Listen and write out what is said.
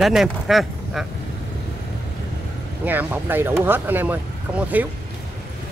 Đến em ha. Ngàm bọc đầy đủ hết anh em ơi, không có thiếu.